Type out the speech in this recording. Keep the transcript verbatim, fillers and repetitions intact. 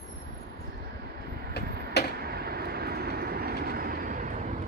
(no speech)